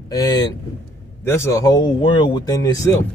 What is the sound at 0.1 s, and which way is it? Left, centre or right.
Speech, centre.